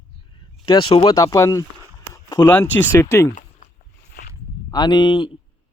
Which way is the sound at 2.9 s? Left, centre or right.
Left.